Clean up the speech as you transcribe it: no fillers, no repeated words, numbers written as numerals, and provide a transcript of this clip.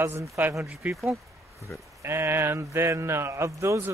1,500 people. Okay. And then of those